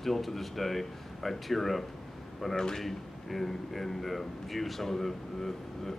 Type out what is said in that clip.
Still to this day, I tear up when I read and view some of the